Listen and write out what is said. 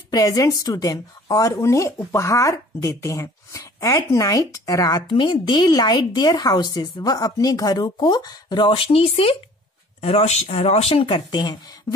Presents to them, और उन्हें उपहार देते हैं। एट नाइट, रात में, they light their houses, वह अपने घरों को रोशनी से रोशन करते हैं।